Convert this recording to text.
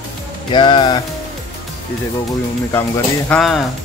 या पीछे को कोई मम्मी काम कर रही है। हाँ।